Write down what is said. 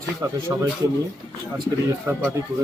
তাদের সবাইকে নিয়ে আজকের এই ইফতার পার্টি করে।